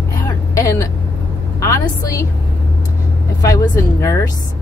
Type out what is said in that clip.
And honestly, if I was a nurse,